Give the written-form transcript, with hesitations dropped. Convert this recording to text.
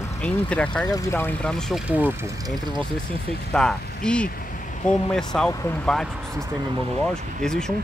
Entre a carga viral entrar no seu corpo, entre você se infectar e começar o combate do sistema imunológico, existe um